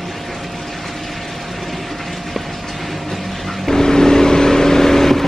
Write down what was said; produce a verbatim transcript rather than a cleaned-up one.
(no speech)